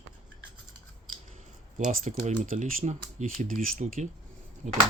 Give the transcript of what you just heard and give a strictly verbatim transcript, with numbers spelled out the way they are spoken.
Пластикова і металічна. Їх є дві штуки. От.